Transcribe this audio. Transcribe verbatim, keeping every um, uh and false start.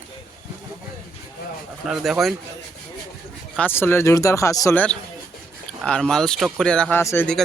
আপনারা দেখেন, কাজ চলে, জোরদার কাজ চলে। আর মাল স্টক করে রাখা আছে এদিকে।